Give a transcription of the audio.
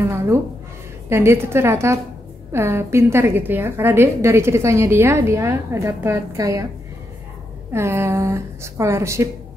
Lalu, dan dia tuh ternyata pintar gitu ya, karena dia dari ceritanya dia dapat kayak scholarship.